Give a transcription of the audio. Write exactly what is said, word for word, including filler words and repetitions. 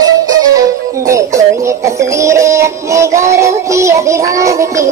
देखो ये तस्वीरें अपने गौरव की, अभिमान की।